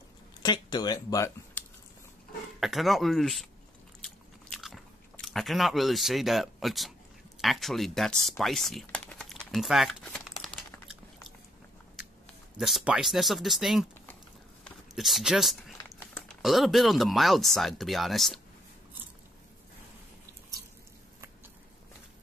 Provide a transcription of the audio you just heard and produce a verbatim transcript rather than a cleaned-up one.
Kick to it, but I cannot really, I cannot really say that it's actually that spicy. In fact, the spiciness of this thing, it's just a little bit on the mild side, to be honest.